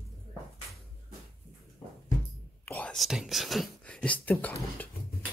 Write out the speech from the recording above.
Oh, it stinks. It's still cold.